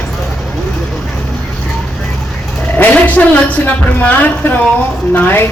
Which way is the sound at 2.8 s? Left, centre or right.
Left.